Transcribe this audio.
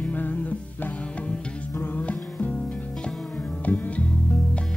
And the flowers grow.